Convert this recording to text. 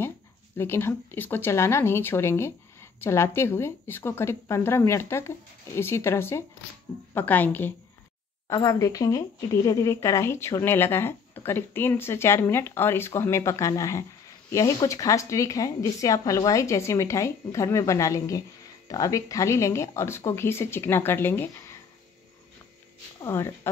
लेकिन हम इसको चलाना नहीं छोड़ेंगे। चलाते हुए इसको करीब 15 मिनट तक इसी तरह से पकाएंगे। अब आप देखेंगे कि धीरे धीरे कढ़ाई छोड़ने लगा है, तो करीब 3 से 4 मिनट और इसको हमें पकाना है। यही कुछ खास ट्रिक है जिससे आप हलवाई जैसी मिठाई घर में बना लेंगे। तो अब एक थाली लेंगे और उसको घी से चिकना कर लेंगे। और अब।